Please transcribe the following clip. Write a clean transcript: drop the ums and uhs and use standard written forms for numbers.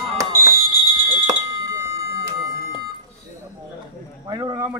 Mei lu rangam.